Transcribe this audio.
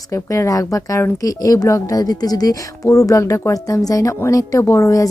করে রাখবা, কারণ কি এই ব্লগটা দিতে যদি পুরো ব্লগটা করতাম যাই না অনেকটা বড় হয়ে।